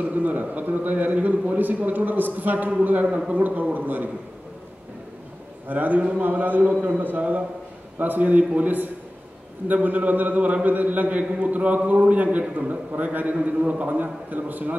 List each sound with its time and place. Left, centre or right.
0.0 s a man's voice: right
5.7 s a man's voice: right